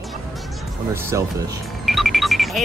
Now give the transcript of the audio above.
When they're selfish.